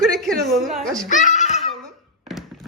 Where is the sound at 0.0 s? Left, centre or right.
Centre.